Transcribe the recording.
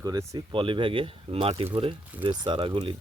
করেছি পলিব্যাগে মাটি ভরে যে চারাগুলি।